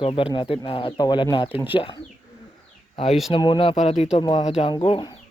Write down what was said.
Cover natin at pawalan natin siya. Ayos na muna para dito mga kajanggo.